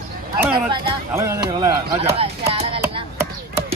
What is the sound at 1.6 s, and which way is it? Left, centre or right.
Chopping, centre.